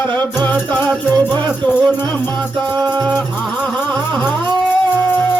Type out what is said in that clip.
बता शोभतो न माता। हा, हा, हा, हा, हा।